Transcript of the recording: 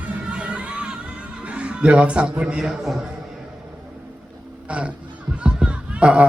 เดี๋ยวครับสามคนนี้นะครับผม อ่า